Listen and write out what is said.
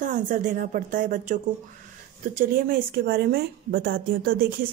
Answer देना पड़ता है बच्चों को। तो चलिए मैं इसके बारे में बताती हूँ। तो देखिए।